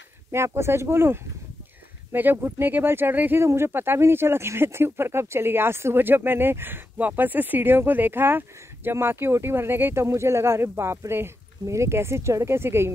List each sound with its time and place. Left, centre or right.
0.3 s speech: right